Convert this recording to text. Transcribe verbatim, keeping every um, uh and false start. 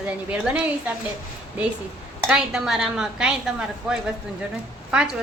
મજાની ભેળ બનાવીશ આપણે દેશી. કાંઈ તમારામાં કાંઈ તમારે કોઈ વસ્તુની જરૂર નથી. પાંચ.